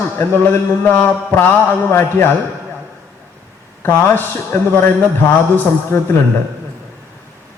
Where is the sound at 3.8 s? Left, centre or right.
Left.